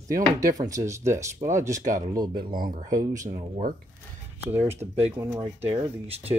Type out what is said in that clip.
The only difference is this, but I just got a little bit longer hose and it'll work. So there's the big one right there, these two.